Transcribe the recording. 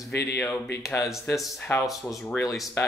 Video because this house was really special.